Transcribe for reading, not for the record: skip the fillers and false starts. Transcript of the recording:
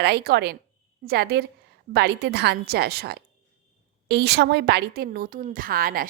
তারাই করেন যাদের বাড়িতে ধান চাষ হয়। এই সময় বাড়িতে নতুন ধান আসে।